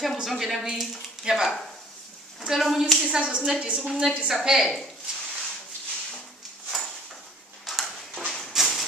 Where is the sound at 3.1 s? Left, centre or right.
Right.